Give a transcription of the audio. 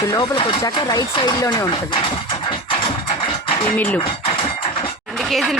లోపలికి వచ్చాక రైట్ సైడ్లోనే ఉంటుంది ఈ మిల్లు. 2 కేజీలు.